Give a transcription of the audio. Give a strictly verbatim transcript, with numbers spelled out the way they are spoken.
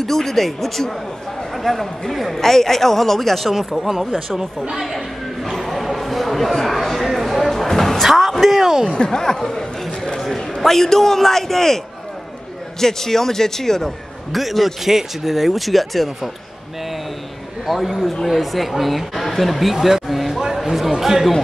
Do today? What you? I got it on video. Hey, hey, oh, hold on. We gotta show them folk. Hold on, we gotta show them folk. Top them. Why you doing like that? Just chill. I'ma just chill though. Good little catch today. What you got to tell them folk? Man, R U is where it's at, man. Finna beat that, man, and it's gonna keep going.